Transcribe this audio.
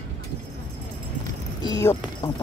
Iyot.